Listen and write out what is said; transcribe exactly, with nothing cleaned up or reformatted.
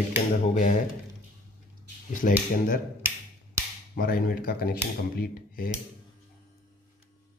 के अंदर हो गया है। इस लाइट के अंदर हमारा इन्वर्टर का कनेक्शन कंप्लीट है।